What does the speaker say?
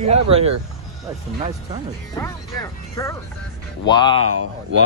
You have right here? Like some nice turnips. Wow.